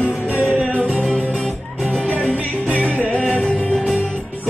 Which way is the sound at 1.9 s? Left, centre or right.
Left.